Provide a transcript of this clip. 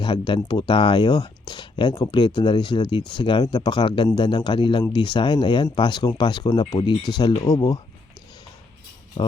Hagdan po tayo. Ayan, kompleto na rin sila dito sa gamit. Napakaganda ng kanilang design. Ayan, Paskong Pasko na po dito sa loob, oh.